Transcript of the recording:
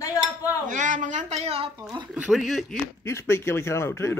Yeah, mangan tayo, Apo. Sweetie, you speak Ilocano too,